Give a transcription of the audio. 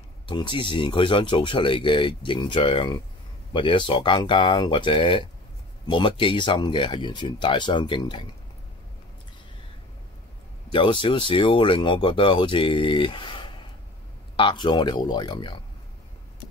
同之前佢想做出嚟嘅形象，或者傻更更，或者冇乜機心嘅，係完全大相徑庭。有少少令我覺得好似呃咗我哋好耐咁樣。